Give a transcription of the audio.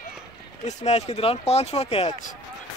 इस मैच के दौरान पांचवा कैच।